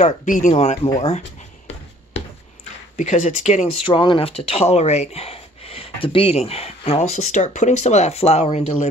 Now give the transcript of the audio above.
Start beating on it more because it's getting strong enough to tolerate the beating. And also start putting some of that flour in deliberately.